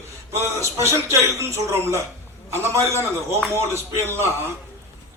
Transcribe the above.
இப்போ ஸ்பெஷல் சைல்டுன்னு சொல்கிறோம்ல, அந்த மாதிரி தானே இந்த ஹோமோ லெஸ்பியன்லாம்.